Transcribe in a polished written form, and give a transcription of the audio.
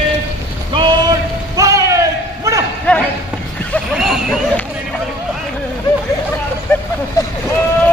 Guard, fight!